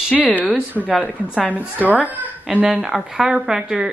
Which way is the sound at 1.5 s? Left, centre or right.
Centre.